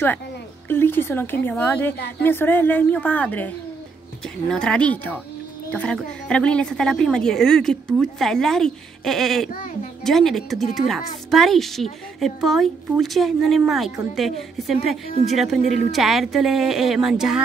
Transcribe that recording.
Cioè, lì ci sono anche mia madre, mia sorella e mio padre. Ti hanno tradito. Fragolina è stata la prima a dire che puzza, e Larry e Jenny ha detto addirittura sparisci. E poi Pulce non è mai con te, è sempre in giro a prendere lucertole e mangiare.